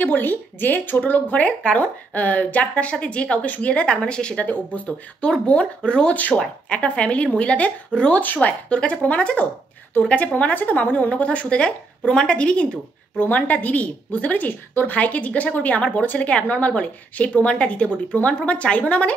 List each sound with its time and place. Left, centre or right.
0.0 s speech: left
4.5 s speech: left